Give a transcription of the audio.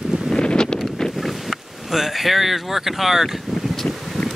That Harrier's working hard.